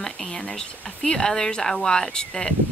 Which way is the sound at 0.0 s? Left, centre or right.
Centre.